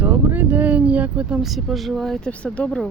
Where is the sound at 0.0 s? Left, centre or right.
Right.